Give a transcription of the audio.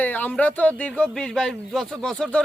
আমরা তো দীর্ঘ 20-22 বছর ধরে।